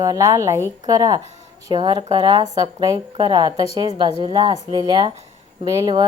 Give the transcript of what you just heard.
Like करा, share करा, subscribe करा, तसेच बाजूला असलेल्या बेलवर.